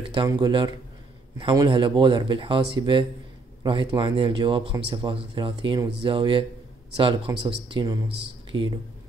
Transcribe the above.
Rectangular، نحولها ل polar بالحاسبة، راح يطلع عندنا الجواب 5.30 والزاوية -65.5 كيلو.